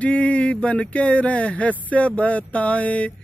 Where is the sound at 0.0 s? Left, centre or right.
Left.